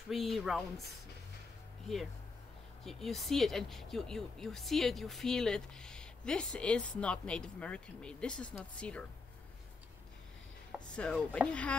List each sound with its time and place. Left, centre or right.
0.1 s speech: centre
2.8 s speech: centre
10.9 s speech: centre